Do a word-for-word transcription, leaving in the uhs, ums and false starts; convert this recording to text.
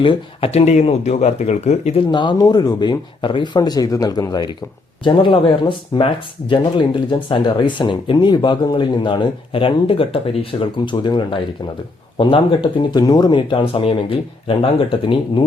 Attend ചെയ്യുന്ന ഉദ്യോഗാർത്ഥികൾക്ക് ഇതിൽ നാനൂറ് രൂപയും റീഫണ്ട് ചെയ്ത് നൽകുന്നതായിരിക്കും. General awareness, maths, general intelligence and reasoning എന്നീ വിഭാഗങ്ങളിൽ നിന്നാണ് രണ്ട് ഘട്ട പരീക്ഷകൾക്കും ചോദ്യങ്ങൾ ഉണ്ടായിരിക്കുന്നത്. ഒന്നാം ഘട്ടത്തിന് തൊണ്ണൂറ് മിനിറ്റാണ് സമയമെങ്കിൽ രണ്ടാം ഘട്ടത്തിന്.